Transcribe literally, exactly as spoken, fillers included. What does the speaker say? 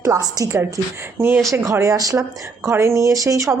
Plastic আর কি। নিয়ে এসে ঘরে আসলাম। ঘরে নিয়ে এসেই সব।